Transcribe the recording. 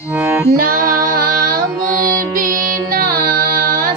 नाम बिना।